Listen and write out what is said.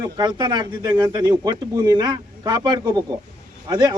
ಕಳ್ತನ ಆಗದಿದ್ದಂಗೆ ಅಂತ ನೀವು ಕೊಟ್ಟ ಭೂಮಿನ ಕಾಪಾಡ್ಕೋಬೇಕು. ಅದೇ.